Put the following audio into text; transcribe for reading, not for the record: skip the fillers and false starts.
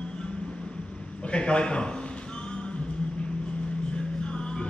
Okay, Kelly, come.